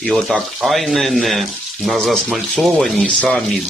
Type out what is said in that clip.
І отак ай-не-не на засмальцованій самій.